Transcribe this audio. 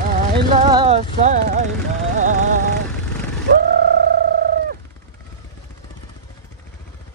साइला, साइला।